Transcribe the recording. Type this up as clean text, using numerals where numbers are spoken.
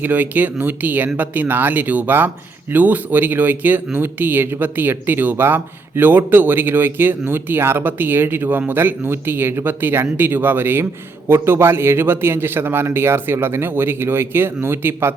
കിലോയ്ക്ക് 184 രൂപ, ലൂസ് ഒരു കിലോയ്ക്ക് 178 രൂപ, ലോട്ട് ഒരു കിലോയ്ക്ക് 167 രൂപ മുതൽ 172 രൂപ വരെയും, ഒട്ടുപാൽ 75% DRC ഉള്ളതിന് ഒരു കിലോയ്ക്ക് 110.